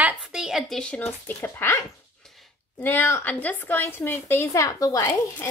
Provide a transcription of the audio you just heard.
That's the additional sticker pack. Now I'm just going to move these out the way.